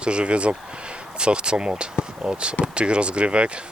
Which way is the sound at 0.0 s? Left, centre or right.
Right.